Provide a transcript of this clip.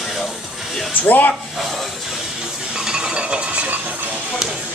Let's rock!